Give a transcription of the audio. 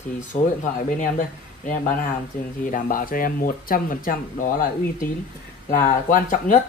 Thì số điện thoại bên em đây, bên em bán hàng thì đảm bảo cho em 100% đó là uy tín là quan trọng nhất.